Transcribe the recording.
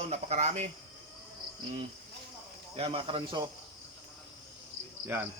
Napakarami. Yan mga karanso. Yan.